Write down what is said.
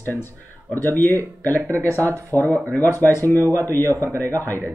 और जब ये कलेक्टर के साथ forward reverse biasing में होगा तो ये ऑफर करेगा हाई।